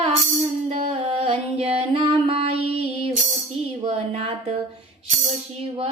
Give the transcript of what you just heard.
आनंद, अंजना माई होती वनात. शिव शिव.